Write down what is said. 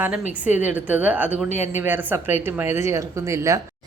Mix ചെയ്തെടുത്തത്. അതുകൊണ്ട് ഞാൻ ഇനി വേറെ സെപ്പറേറ്റ് മൈദ ചേർക്കുന്നില്ല.